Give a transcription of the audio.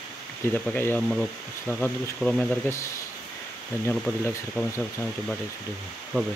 tidak pakai Yamalube. Silahkan tulis komentar guys, dan jangan lupa di like, share, komen, subscribe. Coba di video. Bye bye.